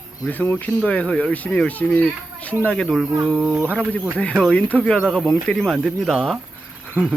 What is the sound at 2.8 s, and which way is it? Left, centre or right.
Speech, centre.